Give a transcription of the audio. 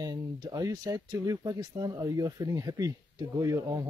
And are you sad to leave Pakistan or you are feeling happy to go your own?